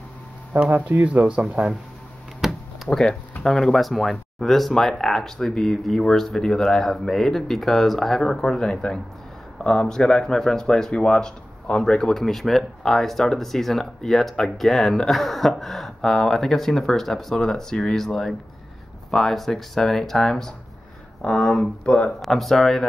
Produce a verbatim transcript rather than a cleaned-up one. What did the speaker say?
I'll have to use those sometime. Okay, now I'm gonna go buy some wine. This might actually be the worst video that I have made because I haven't recorded anything. Um, just got back to my friend's place. We watched Unbreakable Kimmy Schmidt. I started the season yet again. uh, I think I've seen the first episode of that series like five, six, seven, eight times. Um, but I'm sorry that